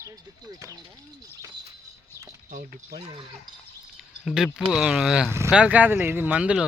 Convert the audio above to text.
Drip కాదు కాదులే, ఇది మందులు.